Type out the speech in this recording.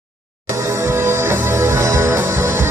(no speech)